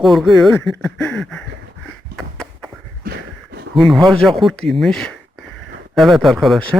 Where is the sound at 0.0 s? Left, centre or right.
Centre.